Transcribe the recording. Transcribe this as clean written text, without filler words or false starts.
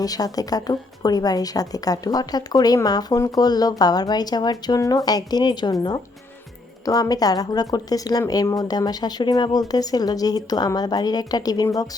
সাথে কাটুক, পরিবারের সাথে কাটুক। হঠাৎ করেই মা ফোন করলো বাবার বাড়ি যাওয়ার জন্য একদিনের জন্য। তো আমি তাড়াহুড়া করতেছিলাম, এর মধ্যে আমার শাশুড়ি মা বলতেছিল যেহেতু আমার বাড়ির একটা টিফিন বক্স।